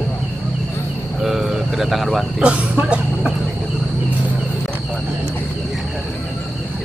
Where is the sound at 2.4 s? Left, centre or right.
Centre.